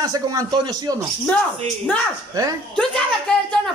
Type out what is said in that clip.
Con Antonio, ¿sí o no? No, no. ¿Eh? Tú sabes que eso no.